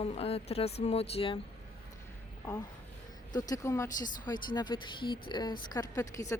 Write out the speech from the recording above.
Teraz w modzie. O, do tego macie, słuchajcie, nawet hit, skarpetki za